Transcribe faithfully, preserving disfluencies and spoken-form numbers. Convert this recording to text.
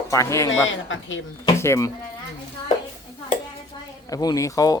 ปลาแห้งปะ แม่นะปลาเค็ม เค็ม ไอ้พวกนี้เขา